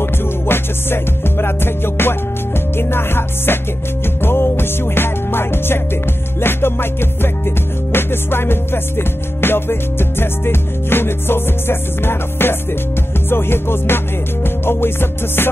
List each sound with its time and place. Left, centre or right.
0.0 s music: left